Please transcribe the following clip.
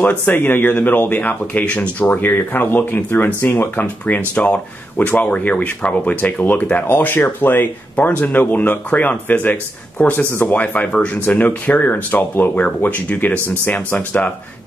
Let's say, you know, you're in the middle of the applications drawer here. You're kind of looking through and seeing what comes pre-installed, which while we're here, we should probably take a look at that. AllShare Play, Barnes & Noble Nook, Crayon Physics. Of course, this is a Wi-Fi version, so no carrier installed bloatware, but what you do get is some Samsung stuff.